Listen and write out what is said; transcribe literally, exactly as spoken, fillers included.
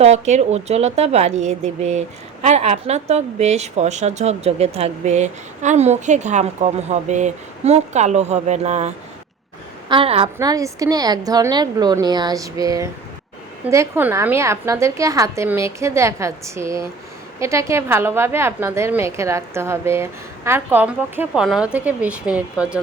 ত্বকের উজ্জ্বলতা বাড়িয়ে দেবে আর আপনার ত্বক বেশ ফর্সা ঝকঝকে থাকবে, আর মুখে ঘাম কম হবে, মুখ কালো হবে না, আর আপনার স্কিনে এক ধরনের গ্লো নিয়ে আসবে। দেখুন, আমি আপনাদেরকে হাতে মেখে দেখাচ্ছি। এটাকে ভালোভাবে আপনাদের মেখে রাখতে হবে আর কমপক্ষে পনেরো থেকে বিশ মিনিট পর্যন্ত।